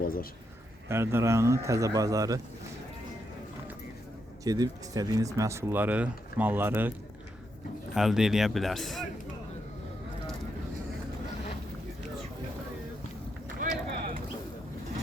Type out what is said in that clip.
Bazar. Bərdə rayonunun Təzə bazarı. Gedib istədiyiniz məhsulları, malları əldə eləyə bilərsiniz.